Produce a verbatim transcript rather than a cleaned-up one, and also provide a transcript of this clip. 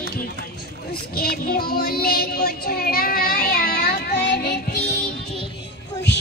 उसके भोले को चढ़ाया करती थी। खुश।